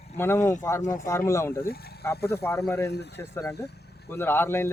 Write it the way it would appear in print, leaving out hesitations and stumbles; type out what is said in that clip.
మనము ఫార్ములా ఉంటుంది. కాకపోతే ఫార్మర్ ఏం చేస్తారంటే కొందరు 6 లైన్లు.